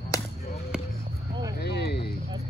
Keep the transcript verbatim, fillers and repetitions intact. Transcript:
Hey.